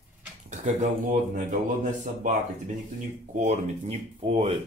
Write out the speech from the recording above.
Какая голодная, голодная собака, тебя никто не кормит, не поет.